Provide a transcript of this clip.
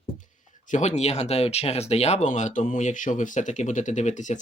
Сьогодні я гадаю через диявола, тому якщо ви все-таки будете дивитися.